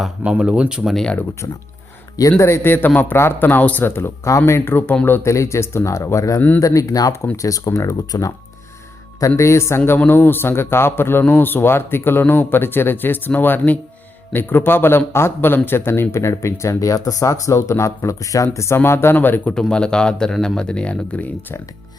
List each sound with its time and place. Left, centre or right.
0.3 s speech: centre
0.9 s speech: centre
2.4 s a man's voice: left
5.3 s a man's voice: left
9.3 s a man's voice: left
19.5 s speech: centre